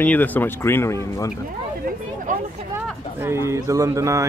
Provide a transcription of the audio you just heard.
I knew there's so much greenery in London. Yeah, there is. Oh, look at that. Hey, the London Eye.